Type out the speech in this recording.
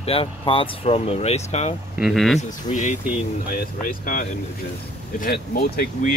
Yeah, parts from a race car. It was a 318 IS race car, and it had Motec wheels.